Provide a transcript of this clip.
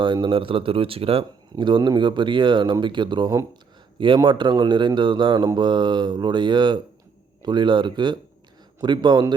இந்த நேரத்தில் தெரிவிச்சுக்கிறேன். இது வந்து மிகப்பெரிய நம்பிக்கை துரோகம், ஏமாற்றங்கள் நிறைந்தது தான் நம்மளுடைய தொழிலாக இருக்குது. குறிப்பாக வந்து.